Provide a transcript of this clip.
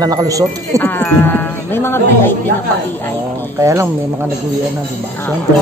Na nakalusot. May mga VIP na pa VIP. Oh, kaya lang may mga nag-uwian na, di ba? Siyempre.